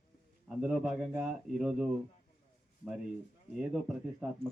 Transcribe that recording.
అందులో భాగంగా ఈరోజు మరి ఏదో ప్రతిష్టాత్మక.